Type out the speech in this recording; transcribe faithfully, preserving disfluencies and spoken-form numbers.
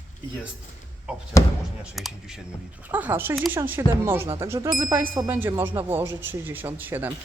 Jest opcja założenia sześćdziesięciu siedmiu litrów. Aha, sześćdziesiąt siedem można, także drodzy Państwo, będzie można włożyć sześćdziesiąt siedem.